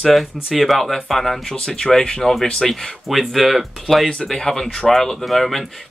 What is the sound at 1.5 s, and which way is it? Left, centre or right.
Speech, left.